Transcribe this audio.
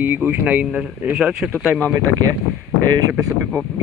I różne inne rzeczy. Tutaj mamy takie, żeby sobie.